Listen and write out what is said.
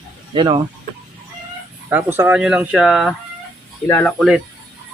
Yan o. Tapos saka nyo lang siya ilalak ulit.